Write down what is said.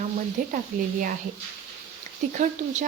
यामध्ये टाकलेली आहे. तिखट तुमच्या.